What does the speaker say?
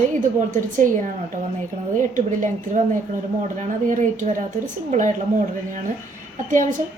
ഇതുപോലത്തെ ഒരു ചെയിനാണ് കേട്ടോ വന്നേക്കുന്നത്. 8 പിടി ലെങ്ത്തിൽ വന്നേക്കുന്ന ഒരു മോഡലാണ്. അധികം റേറ്റ് വരാത്തൊരു സിമ്പിളായിട്ടുള്ള മോഡൽ തന്നെയാണ്. അത്യാവശ്യം.